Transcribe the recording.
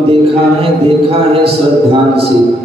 देखा है, देखा है श्रद्धान से।